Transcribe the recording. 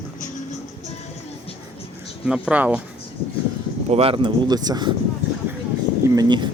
Направо поверне вулиця імені.